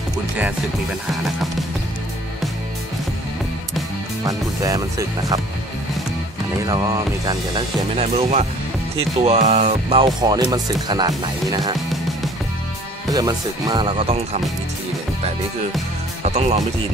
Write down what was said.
กุญแจสึกมีปัญหานะครับ ฟันกุญแจมันสึกนะครับ อันนี้เราก็มีการเขียนแล้วเขียนไม่ได้ไม่รู้ว่าที่ตัวเบ้าคอนี่มันสึกขนาดไหนนะฮะ ถ้าเกิดมันสึกมากเราก็ต้องทำอีกวิธีหนึ่งแต่นี่คือเราต้องลองวิธี